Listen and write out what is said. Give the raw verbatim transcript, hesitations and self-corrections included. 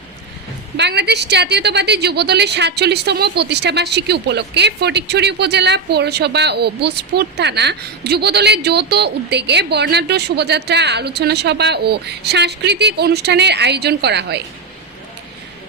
বাংলাদেশ জাতীয়তাবাদী যুবদলের সাতচল্লিশতম প্রতিষ্ঠাবার্ষিকী উপলক্ষে ফটিকছড়ি উপজেলা পৌরসভা ও ভুজপুর থানা যুবদলের যৌথ উদ্যোগে বর্ণাঢ্য শোভাযাত্রা, আলোচনা সভা ও সাংস্কৃতিক অনুষ্ঠানের আয়োজন করা হয়।